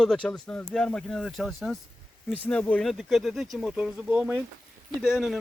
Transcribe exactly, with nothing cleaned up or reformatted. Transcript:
Da çalışsanız, diğer makinede çalışsanız misine boyuna dikkat edin ki motorunuzu boğmayın. Bir de en önemli